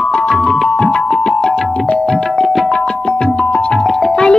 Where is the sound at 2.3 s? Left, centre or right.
Centre.